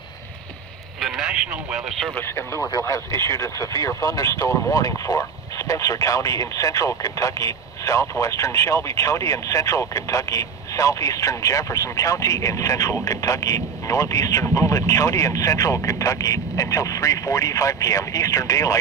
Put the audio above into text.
The National Weather Service in Louisville has issued a severe thunderstorm warning for Spencer County in central Kentucky, southwestern Shelby County in central Kentucky, southeastern Jefferson County in central Kentucky, northeastern Bullitt County in central Kentucky, until 3:45 p.m. Eastern Daylight.